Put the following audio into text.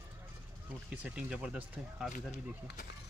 Fruit की setting ज़बरदस्त है। आप इधर भी देखिए।